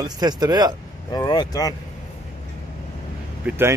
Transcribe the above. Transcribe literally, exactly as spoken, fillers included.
Let's test it out. All right, done. Bit dangerous.